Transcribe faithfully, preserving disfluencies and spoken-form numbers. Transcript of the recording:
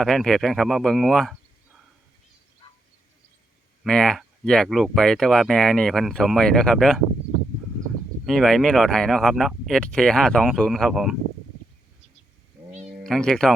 แฟนเพจแฟนคลับมาเบิ่งงัว แม่แยกลูกไปแต่ว่าแม่นี่เพิ่นสมไว้นะครับเด้อ มีใบมีหลอดให้เนาะครับเนาะ เอส เค ห้าสองศูนย์ครับผม ยังเช็คทอง